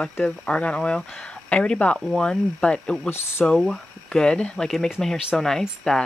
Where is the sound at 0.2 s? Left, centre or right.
Centre.